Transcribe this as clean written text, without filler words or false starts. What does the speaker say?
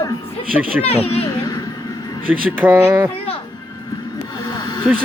씩씩한. 씩씩한. 씩씩.